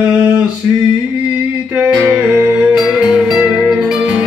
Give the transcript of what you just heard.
して。